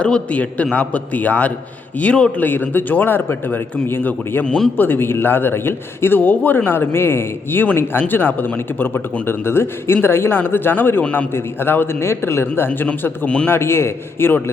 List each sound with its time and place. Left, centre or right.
0.0 s a man's voice: centre
2.4 s a man's voice: left
4.4 s speech: centre
4.8 s a man's voice: left
13.5 s a man's voice: left